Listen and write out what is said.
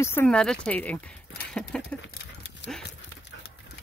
Do some meditating.